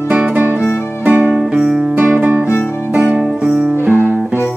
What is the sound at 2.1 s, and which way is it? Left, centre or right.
Music, right.